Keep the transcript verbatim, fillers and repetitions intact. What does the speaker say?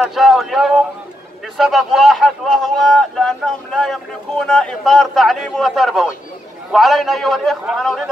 جاءوا اليوم لسبب واحد، وهو لأنهم لا يملكون إطار تعليمي وتربوي. وعلينا أيها الإخوة، أنا أريد.